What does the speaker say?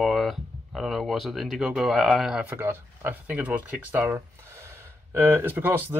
I don't know, was it Indiegogo? I forgot. I think it was Kickstarter. It's because